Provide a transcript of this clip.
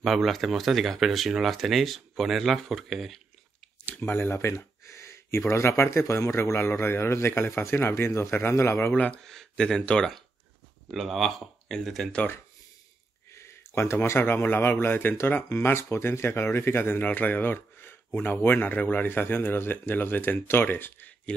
Válvulas termostáticas, pero si no las tenéis, ponerlas porque vale la pena. Y por otra parte, podemos regular los radiadores de calefacción abriendo o cerrando la válvula detentora, lo de abajo, el detentor. Cuanto más abramos la válvula detentora, más potencia calorífica tendrá el radiador. Una buena regularización de los detentores y